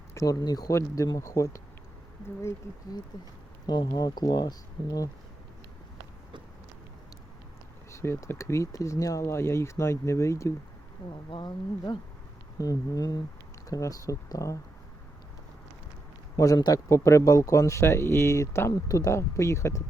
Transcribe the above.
Чорний ход, димоход. Диви, які квіти. Ага, клас. Ну. Свята квіти зняла, я їх навіть не видів. Лаванда. Угу, красота. Можемо так попри балкон ще і там туди поїхати.